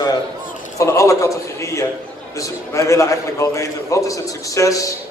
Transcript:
Van alle categorieën. Dus wij willen eigenlijk wel weten, wat is het succes?